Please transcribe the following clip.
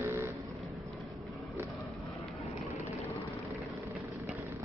(no speech)